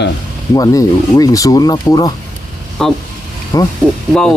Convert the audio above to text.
งวดนี้วิ่ง 0 เนาะปู่เนาะ เอา ฮะ เว้า